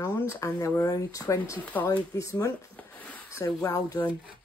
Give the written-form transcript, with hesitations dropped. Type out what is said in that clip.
And there were only 25 this month. So well done.